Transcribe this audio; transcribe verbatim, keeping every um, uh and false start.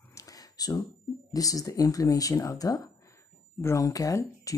So this is the inflammation of the bronchial tube.